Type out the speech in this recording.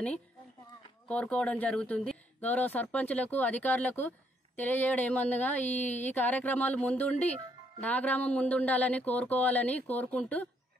కోరుకోవడం జరుగుతుంది. గౌరవ సర్పంచులకు, అధికారులకు తెలియజేయడం ఏమనగా ఈ కార్యక్రమాలు ముందుండి నా గ్రామం ముందుండాలని కోరుకోవాలని కోరుకుంటూ.